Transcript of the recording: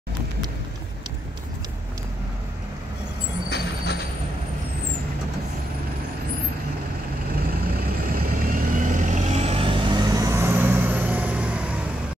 (no speech)